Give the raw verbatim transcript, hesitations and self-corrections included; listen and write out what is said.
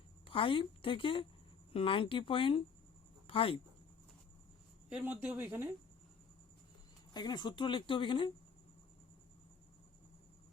Five থেকে ninety point five এর মধ্যে হবে। এখানে এখানে সূত্র লিখতে হবে এখানে।